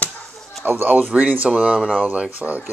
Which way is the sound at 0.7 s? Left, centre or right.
Right.